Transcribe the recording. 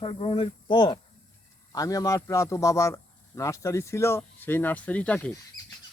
গ্রহণের পর আমি আমার প্রাত বাবার নার্সারি ছিল, সেই নার্সারিটাকে